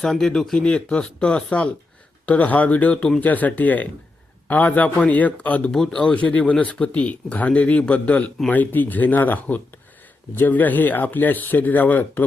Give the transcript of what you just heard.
सांधेदुखीने त्रस्त असाल तर हा व्हिडिओ तुमच्यासाठी आहे. आज आपण एक अद्भुत औषधी वनस्पती घाणेरीबद्दल माहिती घेणार आहोत. जेव्हा हे आपल्या शरीरावर.